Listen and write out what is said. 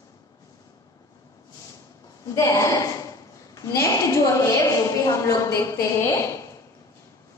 Then next जो है वो भी हम लोग देखते हैं।